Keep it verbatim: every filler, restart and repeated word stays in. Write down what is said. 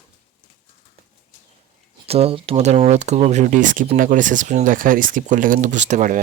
তো তোমাদের অনুরোধ করবো, ভিডিওটি স্কিপ না করে শেষ পর্যন্ত দেখার। স্কিপ করলে কিন্তু বুঝতে পারবে।